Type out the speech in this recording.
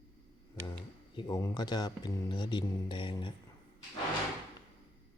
อีกองค์ก็จะเป็นเนื้อดินแดงนะ